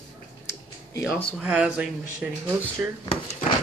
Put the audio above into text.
He also has a machete holster, which